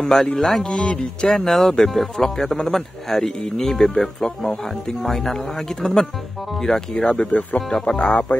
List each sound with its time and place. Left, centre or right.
0.0 s speech: centre